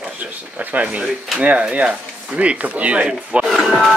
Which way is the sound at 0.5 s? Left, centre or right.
Right.